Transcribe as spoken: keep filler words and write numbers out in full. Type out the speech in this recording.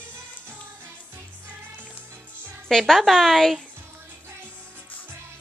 Say bye-bye.